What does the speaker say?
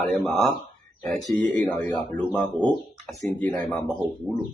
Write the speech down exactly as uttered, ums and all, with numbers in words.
ထဲမှာအဲချစ်ရေးအိမ်ထောင်ရေးကဘယ်လိုမှကိုအဆင်ပြေနိုင်မှာမဟုတ်ဘူးလို့။